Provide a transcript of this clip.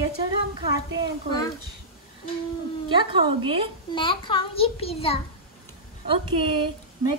चलो हम खाते हैं कुछ। क्या खाओगे? मैं खाऊंगी पिज्जा। ओके, मैं।